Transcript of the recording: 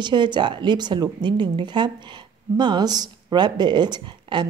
Teacher จะรีบสรุปนิดนึงนะคะ Mouse, rabbit and